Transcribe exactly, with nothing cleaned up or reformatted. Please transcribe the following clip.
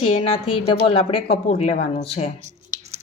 એનાથી ડબલ આપણે કપૂર લેવાનું છે.